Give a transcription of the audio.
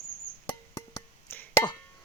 Oh.